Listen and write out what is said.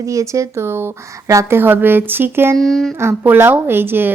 দিয়েছে। তো রাতে হবে চিকেন পোলাও। এই যে।